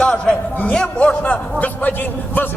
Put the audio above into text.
Даже не можно, господин.